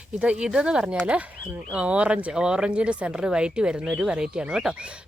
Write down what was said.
ഇതെന്ന് പറഞ്ഞാൽ ഓറഞ്ചിന്റെ സെൻറ്ററിൽ വൈറ്റ് വരുന്നൊരു വെറൈറ്റിയാണ് കേട്ടോ.